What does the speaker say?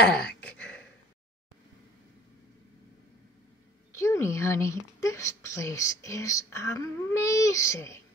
Junie, honey, this place is amazing.